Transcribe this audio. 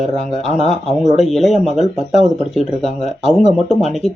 போயிடுறாங்க. ஆனா அவங்களோட இளைய மகள் 10வது படிச்சுக்கிட்டு இருக்காங்க. அவங்க மட்டும் அன்னைக்கு